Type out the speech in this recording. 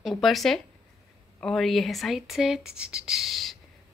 ऊपर से और ये है साइड से।